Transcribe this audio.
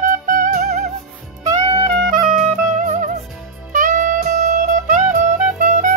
(no speech)